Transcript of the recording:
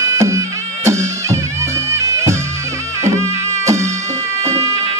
(no speech)